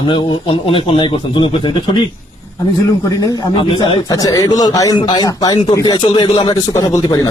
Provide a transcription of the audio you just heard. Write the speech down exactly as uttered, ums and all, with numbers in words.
আপনি অ- অনেক অন্যায় করছেন, জুলুম করছেন, এটা সঠিক? আমি জুলুম করি নাই, আমি বিচার করছি। আচ্ছা, এগুলো আইন আইন আইন প্রক্রিয়ায় চলবে, এগুলো আমরা কিছু কথা বলতে পারি না।